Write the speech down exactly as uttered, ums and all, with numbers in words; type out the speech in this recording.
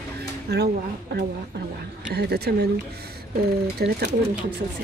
روعة روعة روعة. هذا ثمنه آه ثلاثة أورو خمسة وتسعين.